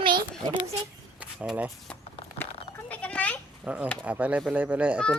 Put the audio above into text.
ไหมไปดูสิ ไปไหน ขึ้นไปกันไหม เออเอออ่ะไปเลยไปเลยไปเลยไอ้คุณ